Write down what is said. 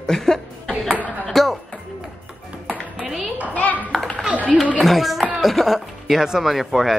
Go. Ready? Yeah. See who gets Nice. You have something on your forehead.